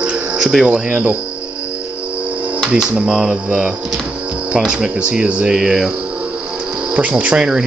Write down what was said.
Should be able to handle a decent amount of punishment because he is a personal trainer in